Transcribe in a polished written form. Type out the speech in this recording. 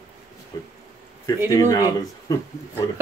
But $15 for the.